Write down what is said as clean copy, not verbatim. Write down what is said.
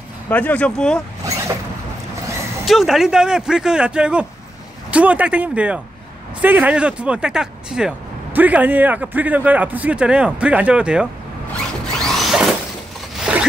마지막 점프 쭉 날린 다음에 브레이크 잡지 말고 두 번 딱 당기면 돼요. 세게 달려서 두 번 딱딱 치세요. 브레이크 아니에요. 아까 브레이크 잡고 앞으로 숙였잖아요. 브레이크 안 잡아도 돼요.